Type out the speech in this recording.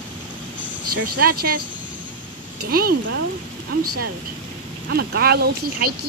Search that chest. Dang, bro. I'm savage. I'm a god low-key hikey.